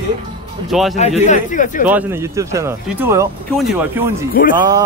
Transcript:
좋아하시는 유튜브 채널. 유튜버요? 표원지 좋아요, 표원지. 아.